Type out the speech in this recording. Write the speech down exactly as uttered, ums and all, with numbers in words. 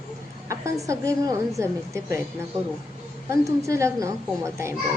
आपण सगळे मिळून जमेल ते प्रयत्न करू, पण तुमचं लग्न कोमलताईंबरोबर.